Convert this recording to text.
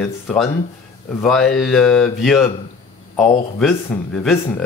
Jetzt dran, weil wir auch wissen, wir wissen.